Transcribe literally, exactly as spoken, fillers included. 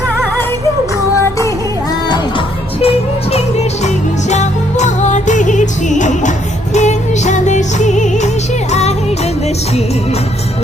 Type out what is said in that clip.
爱我的爱，轻轻的心像我的情，天上的星是爱人的心。